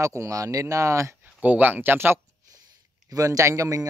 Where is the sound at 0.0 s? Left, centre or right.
Right.